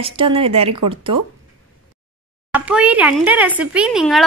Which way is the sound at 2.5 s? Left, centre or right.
Centre.